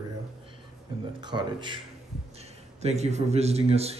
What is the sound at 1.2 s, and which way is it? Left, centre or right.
Speech, centre.